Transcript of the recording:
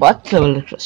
What's level.